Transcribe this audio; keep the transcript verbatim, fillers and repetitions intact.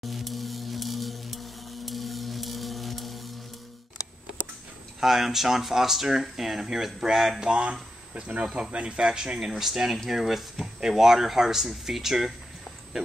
Hi, I'm Sean Foster, and I'm here with Brad Vaughn with Monroe Pump Manufacturing, and we're standing here with a water harvesting feature that